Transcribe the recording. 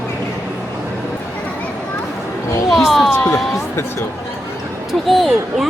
우와. 피스타치오다, 피스타치오. 저거.